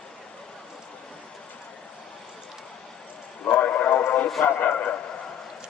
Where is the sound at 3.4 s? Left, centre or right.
Left.